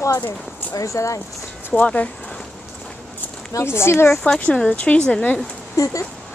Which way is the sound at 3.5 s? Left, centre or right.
Left.